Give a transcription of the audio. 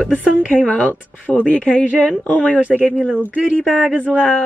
The sun came out for the occasion. Oh my gosh, they gave me a little goodie bag as well.